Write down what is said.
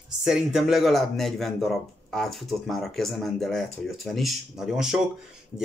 Szerintem legalább 40 darab átfutott már a kezemen, de lehet, hogy 50 is, nagyon sok. Ugye.